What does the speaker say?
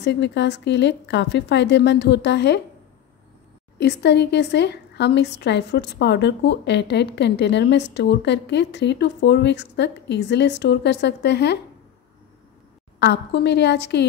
विकास के लिए काफ़ी फ़ायदेमंद होता है। इस तरीके से हम इस dry fruits powder को एयरटाइट कंटेनर में स्टोर करके 3 to 4 weeks तक ईजिली स्टोर कर सकते हैं। आपको मेरे आज के।